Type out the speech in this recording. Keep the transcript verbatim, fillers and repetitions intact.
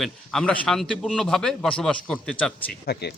আমরা শান্তিপূর্ণভাবে বসবাস করতে চাচ্ছি। থাকে।